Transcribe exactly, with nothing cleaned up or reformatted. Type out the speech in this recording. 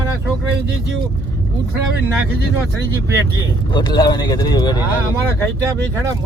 મારા છોકરાએ દીધું, ઉથલાવી નાખી દીધો ત્રીજી પેટી. ઓટલાવાની કે ત્રીજી પેઢી. હા, અમારા ઘઈટા બેઠાડા.